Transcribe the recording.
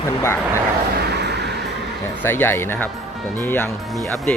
พันบาทนะครับ เนี่ยไซส์ใหญ่นะครับ ตัวนี้ยังมีอัปเดต